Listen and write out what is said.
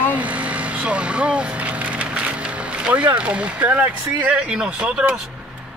Sunroof. Oiga, como usted la exige y nosotros.